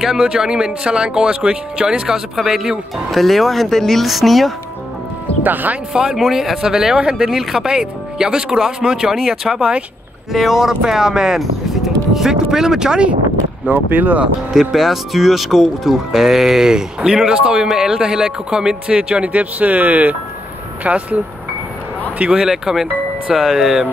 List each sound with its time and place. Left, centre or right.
0.0 s speech: centre
0.3 s speech: centre
3.1 s speech: centre
5.4 s speech: right
6.1 s speech: centre
10.3 s speech: centre
13.7 s speech: right
14.5 s speech: centre; by 21.2 s right
22.4 s speech: centre